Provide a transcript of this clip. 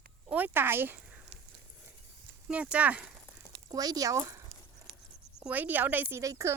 โอ้ยตาย เนี่ยจ้า กล้วยเดียว กล้วยเดียวได้สิได้เครื่อ